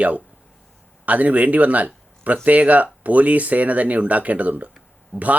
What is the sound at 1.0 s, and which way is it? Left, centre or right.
Speech, right.